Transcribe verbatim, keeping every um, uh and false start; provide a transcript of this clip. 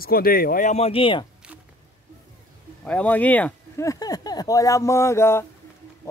Esconder, olha a manguinha. Olha a manguinha. Olha a manga.